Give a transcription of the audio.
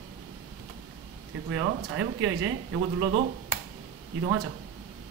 되고요. 자, 해볼게요. 이제 요거 눌러도 이동하죠.